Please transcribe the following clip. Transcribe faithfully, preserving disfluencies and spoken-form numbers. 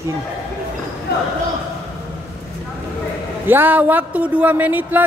Sini. Ya, waktu dua menit lagi.